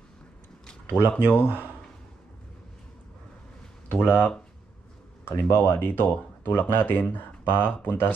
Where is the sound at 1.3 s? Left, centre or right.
Left.